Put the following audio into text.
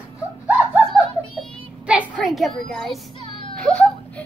Best prank ever, guys.